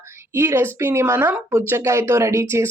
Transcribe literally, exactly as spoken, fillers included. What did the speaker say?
ఈ రెసిపీని మనం పుచ్చకాయతో రెడీ చేసు.